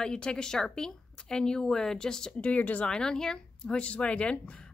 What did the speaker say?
You take a Sharpie and you would just do your design on here, which is what I did.